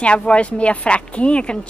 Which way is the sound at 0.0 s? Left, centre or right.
Left.